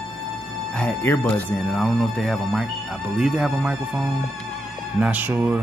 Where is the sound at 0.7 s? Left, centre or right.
Centre.